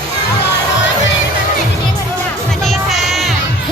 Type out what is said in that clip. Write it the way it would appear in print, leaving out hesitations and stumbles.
สวัสดีค่ะ